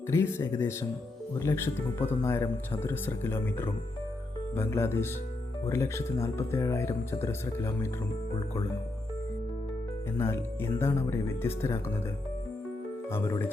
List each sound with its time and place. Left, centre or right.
0.1 s speech: centre
10.2 s speech: centre
13.1 s speech: centre